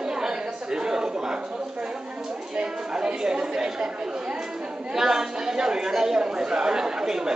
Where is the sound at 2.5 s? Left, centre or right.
Right.